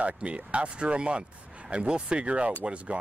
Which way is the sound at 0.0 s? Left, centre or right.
Right.